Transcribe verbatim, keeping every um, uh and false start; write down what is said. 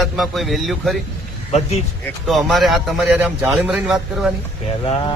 ગુજરાતમાં કોઈ વેલ્યુ ખરી? બધી જ. તો અમારે આ તમારી હારે આમ જાળીમાં રહીને વાત કરવાની? પહેલા.